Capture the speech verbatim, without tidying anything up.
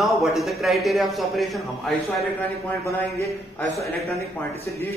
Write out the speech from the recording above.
Now what is the criteria of separation? हम isoelectronic point बनाएंगे। Isoelectronic point से least.